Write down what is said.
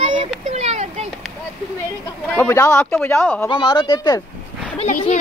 वो बुझाओ आग तो बुझाओ, हवा मारो तेज तेज।